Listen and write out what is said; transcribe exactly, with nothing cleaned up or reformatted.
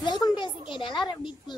Welcome to S K. எல்லாரும் எப்படி இருக்கீங்க?